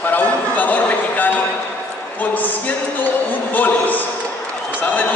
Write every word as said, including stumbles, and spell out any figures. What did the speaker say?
Para un jugador mexicano con ciento un goles, a pesar de no